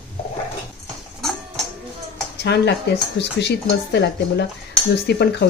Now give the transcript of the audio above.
छान लागते, खुसखुशीत मस्त लागते. मुलं नुसती पण खाऊ.